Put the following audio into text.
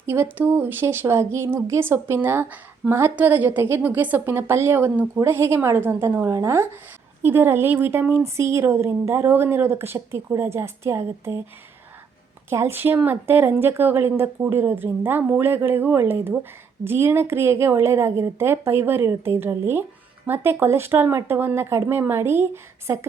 ಇವತ್ತು ವಿಶೇಷವಾಗಿ ನುಗ್ಗೆ ಸೊಪ್ಪಿನ ಮಹತ್ವದ ಜೊತೆಗೆ ನುಗ್ಗೆ ಸೊಪ್ಪಿನ ಪಲ್ಯವನ್ನು ಕೂಡ ಹೇಗೆ ಮಾಡೋದು ಅಂತ ನೋಡೋಣ. ಇದರಲ್ಲಿ ವಿಟಮಿನ್ ಸಿ ಇರೋದ್ರಿಂದ ರೋಗ ನಿರೋಧಕ ಶಕ್ತಿ ಕೂಡ ಜಾಸ್ತಿ ಆಗುತ್ತೆ. ಕ್ಯಾಲ್ಶಿಯಂ ಮತ್ತು ರಂಜಕಗಳಿಂದ ಕೂಡಿರೋದ್ರಿಂದ ಮೂಳೆಗಳಿಗೂ ಒಳ್ಳೆಯದು, ಜೀರ್ಣಕ್ರಿಯೆಗೆ ಒಳ್ಳೆಯದಾಗಿರುತ್ತೆ, ಫೈಬರ್ ಇರುತ್ತೆ ಇದರಲ್ಲಿ. ಮತ್ತು ಕೊಲೆಸ್ಟ್ರಾಲ್ ಮಟ್ಟವನ್ನು ಕಡಿಮೆ ಮಾಡಿ ಸಕ್ಕರೆ.